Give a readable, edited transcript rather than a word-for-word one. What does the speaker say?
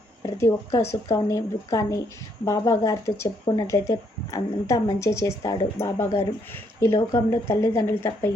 ప్రతి ఒక్క సుఖాన్ని దుఃఖాన్ని బాబాగారితో చెప్పుకున్నట్లయితే అంతా మంచి చేస్తాడు బాబాగారు. ఈ లోకంలో తల్లిదండ్రులు తప్ప.